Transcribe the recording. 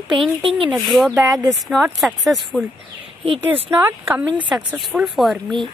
Painting in a Grobag is not successful. It is not coming successful for me.